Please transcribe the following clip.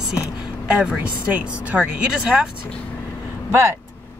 See every state's Target. You just have to. But